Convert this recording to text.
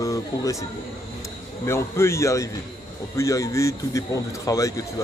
progresser. Mais on peut y arriver. On peut y arriver, tout dépend du travail que tu vas